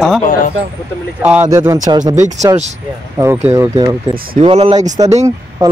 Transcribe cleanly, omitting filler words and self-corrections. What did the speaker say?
Ah, that one church, the big church. Yeah. Okay, okay, okay. You all like studying?